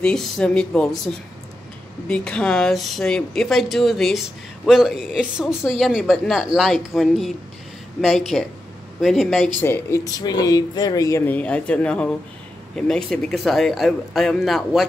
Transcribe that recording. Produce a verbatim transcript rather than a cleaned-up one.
These uh, meatballs, because uh, if I do this, well, it's also yummy, but not like when he make it. When he makes it, it's really very yummy. I don't know how he makes it because I, I, I am not watching.